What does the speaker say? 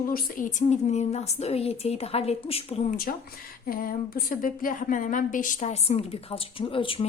Olursa eğitim bilimlerinde aslında ÖYT'yi de halletmiş bulunacağım. Bu sebeple hemen hemen 5 dersim gibi kalacak. Çünkü ölçme